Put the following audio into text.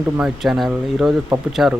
To my channel. ఈరోజు పప్పుచారు.